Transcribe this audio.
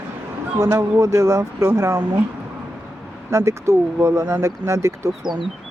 Вона вводила в програму, надиктовувала на диктофон.